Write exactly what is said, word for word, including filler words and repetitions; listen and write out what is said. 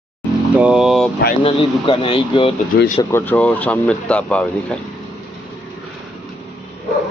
તો ફાઇનલી દુકાને આવી ગયો. તો જોઈ શકો છો, સામે તાપ આવે દેખાય.